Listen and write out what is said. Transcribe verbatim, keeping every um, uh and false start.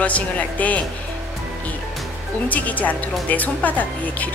Brushing을 할 때 이 움직이지 않도록 내 손바닥 위에 귀를